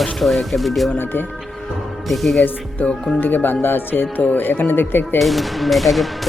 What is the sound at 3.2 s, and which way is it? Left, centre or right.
Speech, left.